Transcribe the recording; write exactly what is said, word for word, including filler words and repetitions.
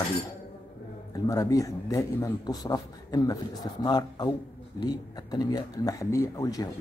المرابيح دائما تصرف إما في الاستثمار أو للتنمية المحلية أو الجهوية.